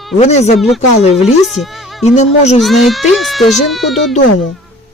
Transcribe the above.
Вони заблукали в лісі і не можуть знайти стежинку додому.